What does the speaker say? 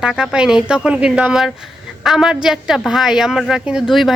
টাকা পাই নাই, তখন কিন্তু আমার যে একটা ভাই, আমরা কিন্তু দুই ভাই।